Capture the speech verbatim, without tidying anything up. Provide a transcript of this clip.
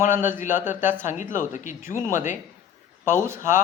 अंदाज दिला तर त्यात सांगितलं होतं की जूनमध्ये पाऊस हा.